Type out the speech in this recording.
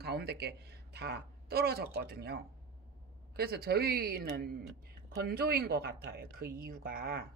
가운데 게 다 떨어졌거든요. 그래서 저희는 건조인 것 같아요. 그 이유가.